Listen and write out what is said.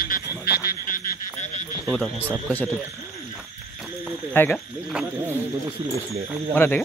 बघू आपण साप कशा आहे का? मराठी का?